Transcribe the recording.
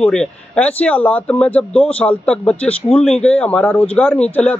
हो रहे हैं। ऐसे हालात में जब 2 साल तक बच्चे स्कूल नहीं गए, हमारा रोजगार नहीं चला।